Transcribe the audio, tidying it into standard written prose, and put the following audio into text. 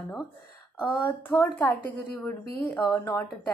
Third category would be not